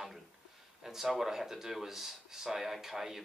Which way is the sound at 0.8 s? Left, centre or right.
Centre.